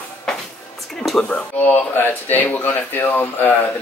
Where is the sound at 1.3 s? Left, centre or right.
Left.